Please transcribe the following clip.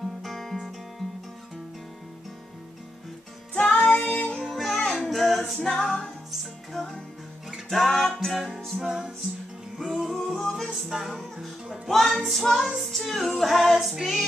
The dying man does not succumb. The doctors must remove his thumb. What once was two has been.